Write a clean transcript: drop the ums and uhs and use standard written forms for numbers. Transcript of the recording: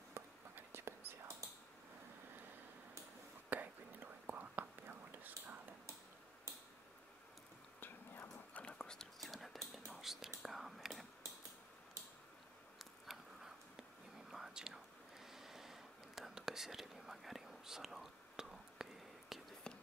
Poi magari ci pensiamo. Ok, quindi noi qua abbiamo le scale. Torniamo alla costruzione delle nostre camere. Allora, io mi immagino intanto che si arrivi magari un salotto che chiude fin.